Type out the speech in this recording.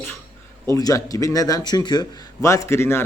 olacak gibi. Neden? Çünkü Wild Green'i.